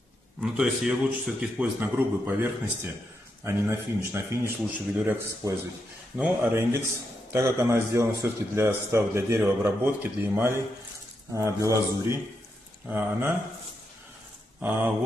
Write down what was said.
Ну, то есть ее лучше все-таки использовать на грубой поверхности, а не на финиш. На финиш лучше Велюрекс использовать. Ну, а Рендикс, так как она сделана все-таки для состава, для деревообработки, для эмали, для лазури, она